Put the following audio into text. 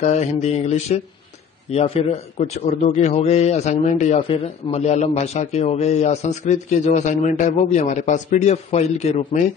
Hindi, English या फिर कुछ उर्दू के हो गए असाइनमेंट या फिर मलयालम भाषा के हो गए या संस्कृत के जो असाइनमेंट है वो भी हमारे पास PDF file के रूप में।